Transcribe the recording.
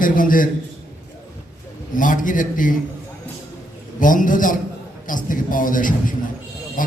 বাকেরগঞ্জের মাটির একটি গন্ধ যার কাছ থেকে পাওয়া যায় সবসময়।